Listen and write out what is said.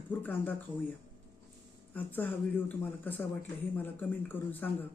भरपूर कांदा खाऊया. आजचा हा व्हिडिओ तुम्हाला कसा वाटला हे मला कमेंट करून सांगा.